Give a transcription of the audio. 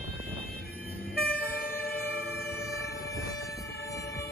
(no speech)